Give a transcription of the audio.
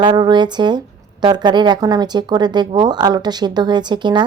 রয়েছে তরকারির। এখন আমি চেক করে দেখব আলুটা সিদ্ধ হয়েছে কিনা।